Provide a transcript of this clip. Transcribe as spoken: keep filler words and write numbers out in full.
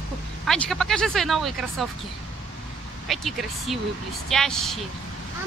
Анечка, покажи свои новые кроссовки. Какие красивые, блестящие.